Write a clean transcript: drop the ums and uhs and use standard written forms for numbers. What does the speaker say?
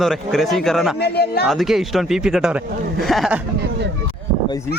ಅವ್ರೆ ರೇಷ್ಮೆ ಕರನ, ಅದಕ್ಕೆ ಇಷ್ಟೊಂದು ಪಿಪಿ ಕಟ್ಟವ್ರೆ. ಈ.